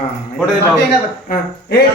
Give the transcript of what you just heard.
Photo తీ బాబు. ఏ.